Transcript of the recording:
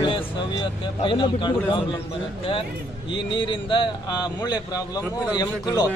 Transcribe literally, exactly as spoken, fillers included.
ಸವಿಯುತ್ತೆ, problem ಬರುತ್ತೆ. ಈ ನೀರಿಂದ ಆ ಮೂಳೆ ಪ್ರಾಬ್ಲಮ್ ಎಮ್ಕುಲು.